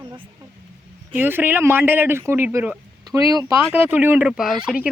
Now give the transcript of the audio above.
யூஸ்வரியில் மண்டையில் அடிச்சு கூட்டிகிட்டு போயிடுவா. துளி பார்க்க தான் துளி இருப்பா சிரிக்கிற.